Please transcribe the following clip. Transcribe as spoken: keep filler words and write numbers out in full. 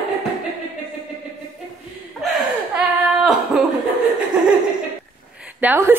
Ow! That was